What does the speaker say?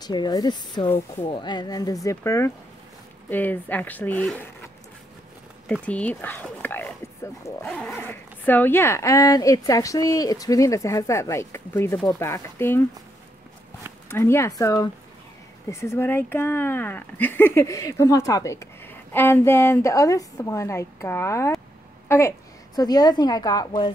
Material. It is so cool. And then the zipper is actually the teeth. Oh my god, it's so cool. So yeah, and it's really nice. It has that like breathable back thing. And yeah, so this is what I got from Hot Topic. And then the other one I got, okay, so the other thing I got was